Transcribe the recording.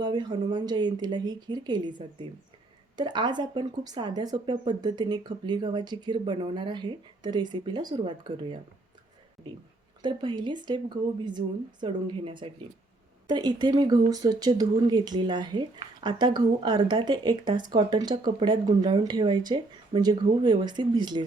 गावी हनुमान जयंतीला ही खीर केली जाते. तर आज आपण खूप साध्या सोप्या पद्धतीने खपली गव्हाची खीर बनवणार आहे. तर रेसिपीला सुरुवात करूया. तर पहिली स्टेप, गहू भिजवून सडून घेण्यासाठी. तर इथे मी गहू स्वच्छ धुवून घेतलेला आहे. आता गहू अर्धा ते 1 तास कॉटनच्या कपड्यात गुंडाळून ठेवायचे, म्हणजे गहू व्यवस्थित भिजले.